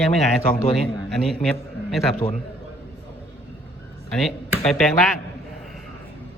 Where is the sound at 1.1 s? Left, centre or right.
Centre.